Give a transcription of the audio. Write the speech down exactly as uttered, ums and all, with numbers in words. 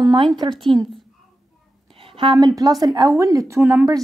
nine thirteenth. هعمل plus الأول لل two numbers.